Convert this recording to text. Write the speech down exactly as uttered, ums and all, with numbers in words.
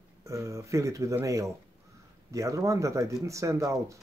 uh, fill it with a nail. The other one that I didn't send out.